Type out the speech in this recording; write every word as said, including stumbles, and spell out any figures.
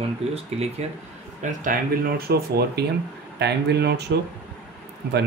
Want to use, click here. Friends, time will not show four P M, time will not show one.